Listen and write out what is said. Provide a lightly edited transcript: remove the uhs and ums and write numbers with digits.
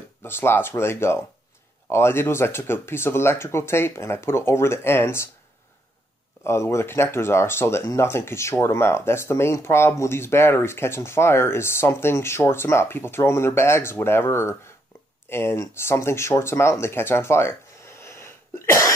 The slots where they go. All I did was I took a piece of electrical tape and I put it over the ends where the connectors are so that nothing could short them out. That's the main problem with these batteries catching fire, is something shorts them out. People throw them in their bags, whatever, and something shorts them out and they catch on fire.